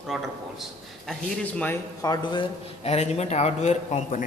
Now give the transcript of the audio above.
Rotor poles. And here is my hardware arrangement, hardware component.